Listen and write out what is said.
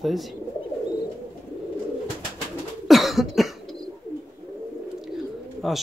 Astăzi.